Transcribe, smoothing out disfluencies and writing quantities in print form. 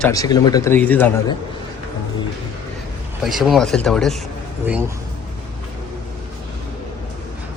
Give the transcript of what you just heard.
400 kilometre तरी easy जाणार आहे आणि पैसे पण वाचेल तेवढेच. विंग.